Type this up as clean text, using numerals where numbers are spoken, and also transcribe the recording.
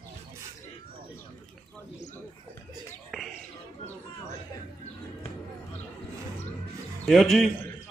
یار جی۔